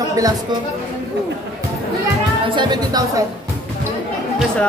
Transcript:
Velasco. Ang 70,000.